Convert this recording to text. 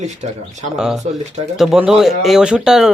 40 টাকা, সামান্য 40 টাকা। তো বন্ধু, এই ওষুধটার